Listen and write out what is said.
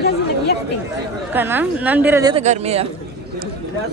का ना, नंदिरा देतो गरमी.